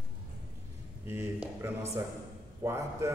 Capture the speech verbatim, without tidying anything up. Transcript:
E para nossa quarta.